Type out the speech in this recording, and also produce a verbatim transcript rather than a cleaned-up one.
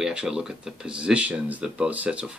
We actually look at the positions that both sets of